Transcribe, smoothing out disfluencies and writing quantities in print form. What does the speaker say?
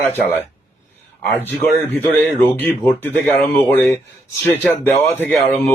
চালায়? আরজিকরের ভিতরে রোগী ভর্তি থেকে আরম্ভ করে স্ট্রেচার দেওয়া থেকে আরম্ভ।